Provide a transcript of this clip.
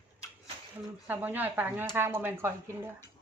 ถ้าบ่ย่อยปากย่อยคางบ่แม่นข่อยกินเด้อ